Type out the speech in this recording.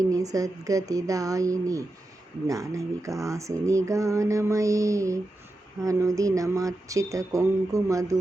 సద్గతిదాయిని జ్ఞానవికాసిని గానమయే అనుదినమర్చిత కుంకుమ.